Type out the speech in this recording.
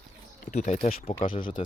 I tutaj też pokażę, że to jest.